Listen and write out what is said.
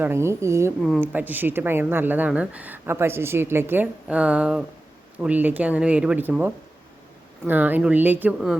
തുടങ്ങി. ഈ പച്ച ഷീറ്റ് ഭയങ്കര നല്ലതാണ്. ആ പച്ച ഷീറ്റിലേക്ക് ഉള്ളിലേക്ക് അങ്ങനെ വേര് പിടിക്കുമ്പോൾ അതിന്റെ ഉള്ളിലേക്ക്.